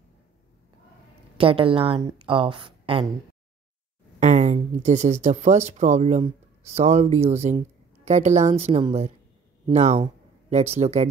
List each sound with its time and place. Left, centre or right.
1.4 s a woman's voice: right
4.2 s a woman's voice: right